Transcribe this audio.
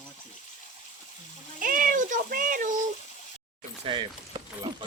એરું તો પેરું. સાહેબ. ઓલા.